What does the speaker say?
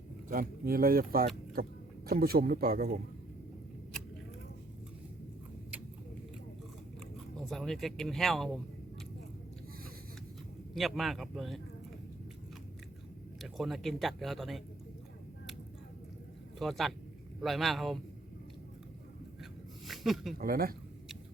อาจารย์มีอะไรจะฝากกับท่านผู้ชมหรือเปล่าครับผม สงสัยวันนี้จะกินแห้วครับผม เงียบมากครับตอนนี้ แต่คนน่ะกินจัดเลยครับตอนนี้ ถั่วตัดอร่อยมากครับผม อะไรนะ